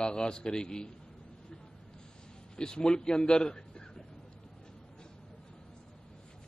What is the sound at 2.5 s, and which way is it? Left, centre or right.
Speech, left.